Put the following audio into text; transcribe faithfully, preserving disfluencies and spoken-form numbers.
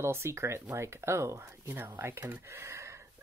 Little secret, like, oh, you know, I can